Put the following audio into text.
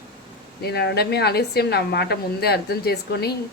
నేను అనడమే ఆలస్యం, నా మాట ముందే అర్థం చేసుకొని.